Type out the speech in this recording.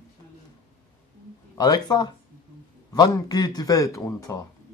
Alexa, wann geht die Welt unter?